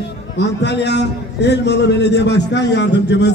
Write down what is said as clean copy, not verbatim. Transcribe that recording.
Antalya Elmalı Belediye Başkan Yardımcımız.